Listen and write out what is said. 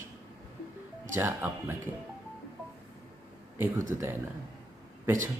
যা আপনাকে এগোতে দেয় না, পেছন।